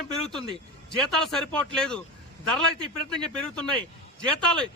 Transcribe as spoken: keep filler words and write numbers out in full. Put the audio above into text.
పెరుగుతుంది, జీతాలు సరిపోవట్లేదు, ధరలు అయితే విపరీతంగా పెరుగుతున్నాయి, జీతాలు.